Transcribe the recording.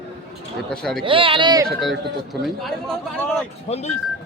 এই পাশে আরেকটি আছে, আমরা সেটার একটু তথ্য নেই।